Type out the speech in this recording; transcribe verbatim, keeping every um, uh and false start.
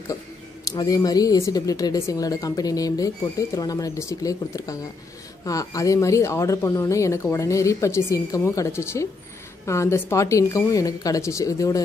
அதே மாதிரி ஏசிடபிள்யூ ட்ரேடர்ஸ் எங்களோட கம்பெனி நேம்லேயே போட்டு திருவண்ணாமலை டிஸ்ட்ரிக்ட்லேயே கொடுத்துருக்காங்க. அதே மாதிரி ஆர்டர் பண்ணோன்னே எனக்கு உடனே ரீபர்ச்சேஸ் இன்கமும் கிடச்சிச்சு, அந்த ஸ்பாட் இன்கமும் எனக்கு கிடச்சிச்சு. இதோட.